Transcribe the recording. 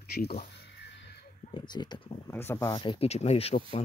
Csiga. Nézzétek meg, megzabált, egy kicsit meg is roppant.